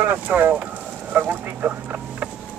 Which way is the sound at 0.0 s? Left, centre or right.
Right.